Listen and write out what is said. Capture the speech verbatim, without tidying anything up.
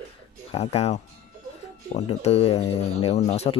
Khá cao. bốn triệu tư nếu nó xuất.